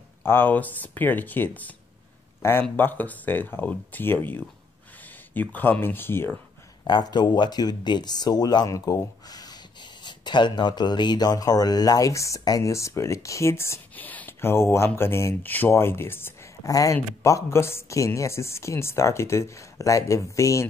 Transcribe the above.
I'll spare the kids. And Bakugo said, how dare you? You come in here after what you did so long ago, telling her to lay down her lives and you spare the kids. Oh, I'm gonna enjoy this. And Bakugo's skin, yes, his skin started to, like the veins.